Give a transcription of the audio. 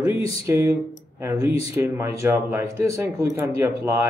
Rescale and rescale my job like this and click on the apply.